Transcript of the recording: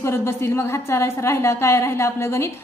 करत बसतील. मग हातचा राहिला काय राहिला आपलं गणित.